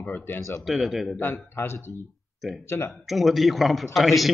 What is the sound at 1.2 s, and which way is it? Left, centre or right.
A man's voice, left.